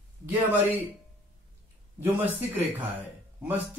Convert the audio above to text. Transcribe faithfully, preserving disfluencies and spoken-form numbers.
ये हमारी जो मस्तिष्क रेखा है, मस्तिष्क।